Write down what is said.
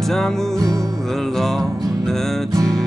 တၢ်မူအလီၢ်နတု